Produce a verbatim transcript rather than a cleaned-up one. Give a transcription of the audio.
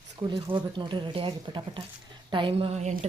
ಸ್ಕೂಲಿಗೆ ಹೋಗ್ಬೇಕು ನೋಡ್ರಿ ರೆಡಿಯಾಗಿ ಪಟ ಪಟ. ಟೈಮ್ ಎಂಟು.